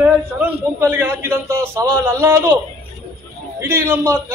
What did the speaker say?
ಶರಣ್ ಪಂಪ್ವೆಲ್ಗೆ ಹಾಕಿದಂತಹ ಸವಾಲಲ್ಲ ಅದು. ಇಡೀ ನಮ್ಮ.